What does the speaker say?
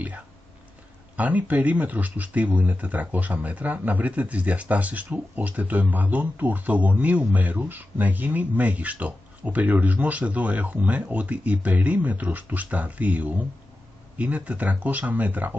Αν η περίμετρος του στίβου είναι 400 μέτρα, να βρείτε τις διαστάσεις του ώστε το εμβαδόν του ορθογωνίου μέρους να γίνει μέγιστο. Ο περιορισμός εδώ έχουμε ότι η περίμετρος του σταδίου είναι 400 μέτρα.